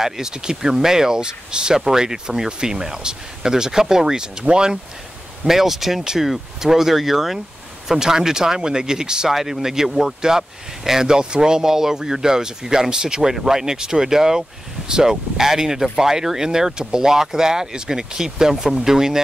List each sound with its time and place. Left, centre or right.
0.0 s speech: centre
5.5 s speech: centre